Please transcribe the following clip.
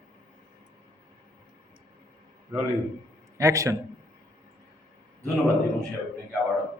Rolling. Action. ধন্যবাদ রিপন সাহেব আপনাকে আবারও।